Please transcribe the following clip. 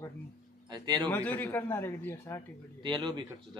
करनी। अरे तेल मजदूरी करना रे लिए 60 ही बढ़िया। तेल को भी खर्च।